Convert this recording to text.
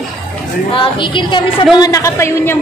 Gigil kami sa mga nakatayo niyang.